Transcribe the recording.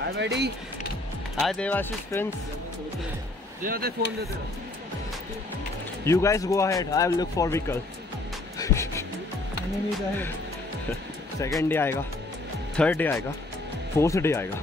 Hi buddy. Hi Devashish Prince. You guys go ahead, I will look for vehicle. Second day आएगा, third day आएगा, fourth day आएगा।